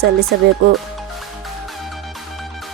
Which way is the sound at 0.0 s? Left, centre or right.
Right.